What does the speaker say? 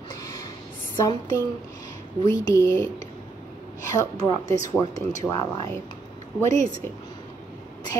Something we did helped brought this forth into our life. What is it?